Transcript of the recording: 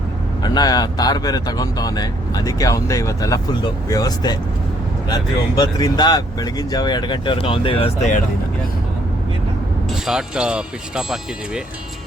ಅಣ್ಣ ತಾರ್ ಬೇರೆ ತಗೊಂತವನೆ, ಅದಕ್ಕೆ ಅವಂದೇ ಇವತ್ತೆಲ್ಲ ಫುಲ್ಲು ವ್ಯವಸ್ಥೆ. ರಾತ್ರಿ 9ರಿಂದ ಬೆಳಗಿನ ಜಾವ 2 ಗಂಟೆವರೆಗೂ ಅವಂದೇ ವ್ಯವಸ್ಥೆ 2 ದಿನ. Short pit stop ಹಾಕಿದ್ದೀವಿ.